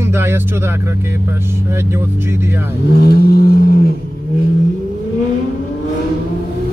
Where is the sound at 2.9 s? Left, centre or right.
Left.